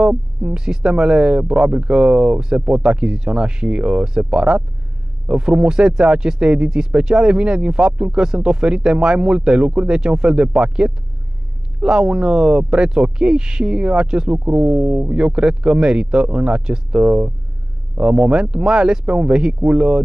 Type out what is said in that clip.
Sistemele probabil că se pot achiziționa și separat. Frumusețea acestei ediții speciale vine din faptul că sunt oferite mai multe lucruri, deci e un fel de pachet la un preț ok și acest lucru eu cred că merită în acest moment, mai ales pe un vehicul.